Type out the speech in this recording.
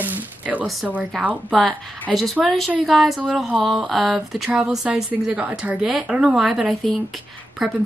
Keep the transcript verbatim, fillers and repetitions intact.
It will still work out, but I just wanted to show you guys a little haul of the travel size things I got at Target. I don't know why, but I think prep and